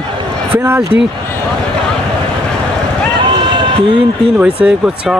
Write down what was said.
Penalty. 3-3 भइसकेको छ।